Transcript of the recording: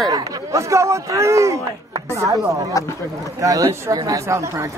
Let's go 1-3! Guys, I struck Max out in practice.